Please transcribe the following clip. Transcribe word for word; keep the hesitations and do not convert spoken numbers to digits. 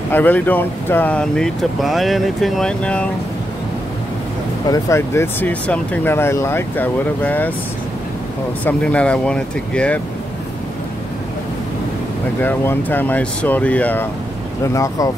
I really don't uh, need to buy anything right now. But if I did see something that I liked, I would have asked, or something that I wanted to get. Like that one time I saw the, uh, the knockoff.